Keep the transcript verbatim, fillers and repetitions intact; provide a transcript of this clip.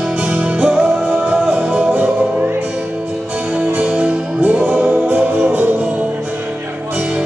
Whoa, whoa.